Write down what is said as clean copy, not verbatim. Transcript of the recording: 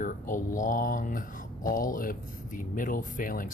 Along all of the middle phalanx.